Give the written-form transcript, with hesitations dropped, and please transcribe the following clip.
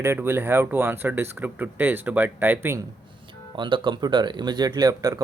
Will have to answer descriptive test by typing on the computer immediately after.